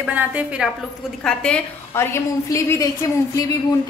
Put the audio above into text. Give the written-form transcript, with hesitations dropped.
बनाते हैं, फिर आप लोग को दिखाते हैं। और ये मूंगफली भी देखिए, मूंगफली भी भून।